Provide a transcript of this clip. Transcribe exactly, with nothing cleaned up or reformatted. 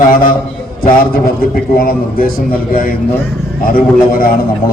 ആണ് ചാർജ് വർദ്ധിപ്പിക്കുവാനുള്ള നിർദ്ദേശം നൽകുക എന്ന് അറിവുള്ളവരാണ് നമ്മൾ.